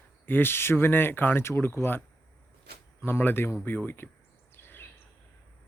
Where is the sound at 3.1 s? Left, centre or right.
Left.